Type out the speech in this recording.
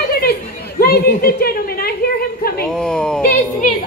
Goodness. Ladies and gentlemen, I hear him coming. Oh. This is